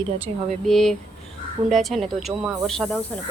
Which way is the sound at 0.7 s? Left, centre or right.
Centre.